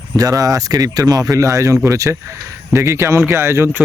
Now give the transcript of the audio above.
যারা আজকের ইফতার মাহফিল আয়োজন করেছে। দেখি কেমন কি আয়োজন।